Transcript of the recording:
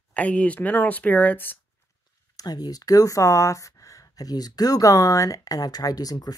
I used mineral spirits, I've used Goof Off, I've used Goo Gone, and I've tried using